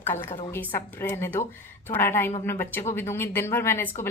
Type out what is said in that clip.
कल करूँगी, सब रहने दो, थोड़ा टाइम अपने बच्चे को भी दूंगी। दिन भर मैंने इसको।